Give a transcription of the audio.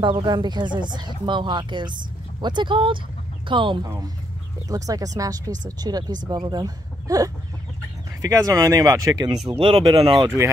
Bubblegum because his mohawk is, what's it called? Comb. Comb. It looks like a smashed piece of, chewed up piece of bubblegum. If you guys don't know anything about chickens, the little bit of knowledge we